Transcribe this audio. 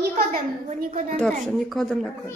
Nikodem, bo Nikodem. Dobrze, Nikodem na koniec.